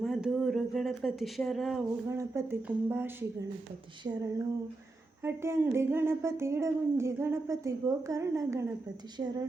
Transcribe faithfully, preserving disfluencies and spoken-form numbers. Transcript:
Madhur Ganapati, Sharavu Ganapati, Kumbashi Ganapati Sharanu. Hattiangadi Ganapati, Idagunji Ganapati, Gokarna Ganapati Sharanu.